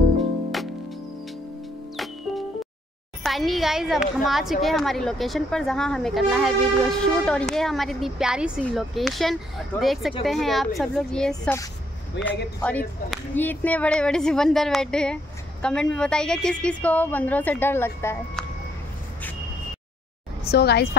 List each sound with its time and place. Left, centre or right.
3.3 s a woman's voice: centre
12.2 s speech: left
12.5 s a woman's voice: centre
20.4 s a woman's voice: left